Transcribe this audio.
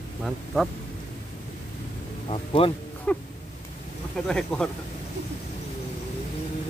Mantap. Babon. Satu ekor.